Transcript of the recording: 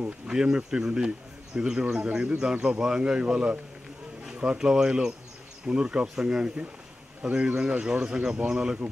DMFT నుండి నిధులు ఇవ్వడం జరిగింది. దాంట్లో భాగంగా ఇవాళ తాట్లవాయిలో మున్నూరు కాపు సంఘానికి, అదేవిధంగా గౌడ సంఘ భవనాలకు